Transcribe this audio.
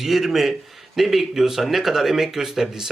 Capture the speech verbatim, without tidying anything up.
yirmi, ne bekliyorsan, ne kadar emek gösterdiysen.